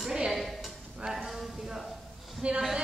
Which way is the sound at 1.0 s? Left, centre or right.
Centre.